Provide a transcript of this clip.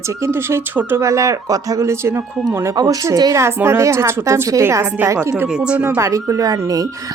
কিন্তু সেই ছোটবেলার কথাগুলো যেন খুব মনে পড়ছে। অবশ্য যেই রাস্তা দিয়ে হাঁটতাম সেই রাস্তায় কিন্তু পুরনো বাড়িগুলো আর নেই।